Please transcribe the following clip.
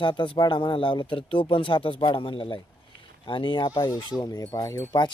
सातच पाडा म्हणा लावला तर तो पण सातच पाडा म्हणलेला आहे. आणि आता ह्यो शिवम आहे पहा, ह्यो पाच.